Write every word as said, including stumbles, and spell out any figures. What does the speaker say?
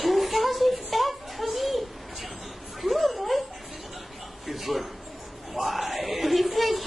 Massage his back, Tubby. Come on, boy. He's like, why? He's like,